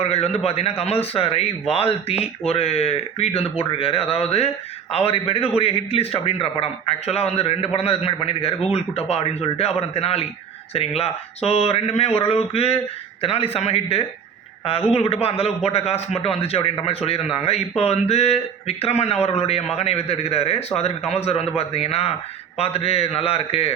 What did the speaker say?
அவர்கள் வந்து பார்த்தீங்கன்னா கமல் சாரை வாழ்த்தி ஒரு ட்வீட் வந்து போட்டிருக்காரு. அதாவது அவர் இப்போ எடுக்கக்கூடிய ஹிட் லிஸ்ட் அப்படின்ற படம் ஆக்சுவலாக வந்து ரெண்டு படம் தான் இதுக்கு முன்னாடி பண்ணியிருக்காரு. கூகுள் குட்டப்பா அப்படின்னு சொல்லிட்டு, அப்புறம் தெனாலி, சரிங்களா? ஸோ ரெண்டுமே ஓரளவுக்கு தெனாலி செம ஹிட்டு, கூகுள் குட்டப்பா அந்தளவுக்கு போட்ட காசு மட்டும் வந்துச்சு அப்படின்ற மாதிரி சொல்லியிருந்தாங்க. இப்போ வந்து விக்ரமன் அவர்களுடைய மகனை வைத்து எடுக்கிறாரு. ஸோ அதற்கு கமல் சார் வந்து பார்த்தீங்கன்னா பார்த்துட்டு நல்லா இருக்கு.